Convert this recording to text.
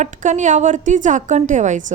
पटकन यावरती झाकण ठेवायचं.